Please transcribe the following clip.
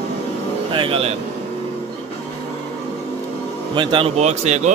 Aí, galera. Vou entrar no box aí agora.